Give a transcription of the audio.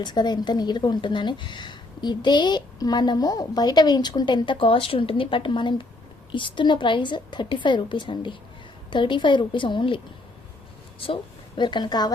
తెలుసు కదా ఎంత నీట్గా ఉంటుందని. ఇదే మనము బయట వేయించుకుంటే ఎంత కాస్ట్ ఉంటుంది, బట్ మనం ఇస్తున్న ప్రైస్ 35 రూపీస్ అండి, 35 rupees only. So ఎవరికైనా కావాలి.